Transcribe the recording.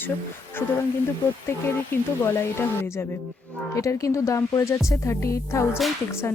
সুতরাং কিন্তু প্রত্যেকেরই কিন্তু গলায় এটা হয়ে যাবে। এটার কিন্তু দাম পড়ে যাচ্ছে 38,600।